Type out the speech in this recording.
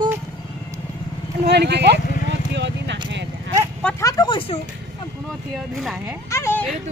নহয় নেকি? কোনো থিয় দি নাহে। কথাটো কৈছো। কোনো থিয় দি নাহে। আৰে।